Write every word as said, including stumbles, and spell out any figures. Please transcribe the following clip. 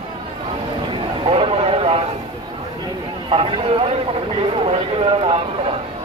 కోడమగారు రాదు. అభిప్రాయం పేరు వైద్యులను ఆపుతారా?